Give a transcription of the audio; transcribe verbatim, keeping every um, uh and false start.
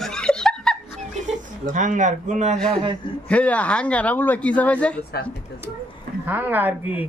Hunger কোন হে hunger Abul ভাই কি চাপাইছে? হাঙ্গার কি?